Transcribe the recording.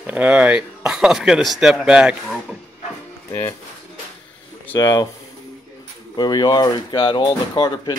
All right, I'm gonna step back. Yeah. So where we are, we've got all the Carterpin